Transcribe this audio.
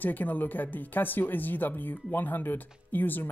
Taking a look at the Casio SGW-100 user